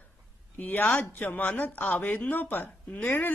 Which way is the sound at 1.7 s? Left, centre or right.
Left.